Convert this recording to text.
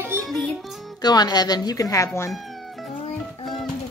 Eat these. Go on, Evan. You can have one.